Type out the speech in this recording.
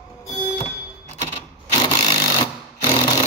(no speech)